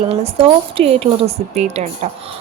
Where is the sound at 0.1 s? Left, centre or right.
Right.